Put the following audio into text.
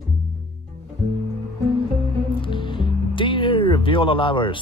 Dear viola lovers,